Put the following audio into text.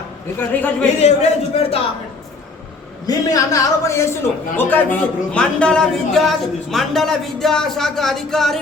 ఇది ఎవిడెన్స్ చూపెడతా. మేము అన్న ఆరోపణ చేసిండు ఒక మండల విద్యాశాఖ అధికారి.